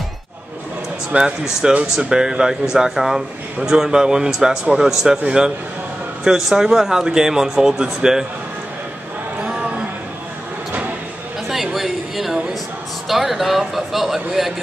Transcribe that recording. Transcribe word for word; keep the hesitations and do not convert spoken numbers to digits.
It's Matthew Stokes of Barry Vikings dot com. I'm joined by women's basketball coach Stephanie Dunn. Coach, talk about how the game unfolded today. Um, I think we, you know, we started off, I felt like we had good